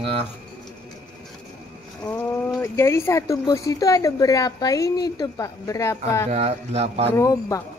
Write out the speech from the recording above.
Oh, jadi satu bus itu ada berapa ini tuh, Pak? Berapa Ada 8 gerobak?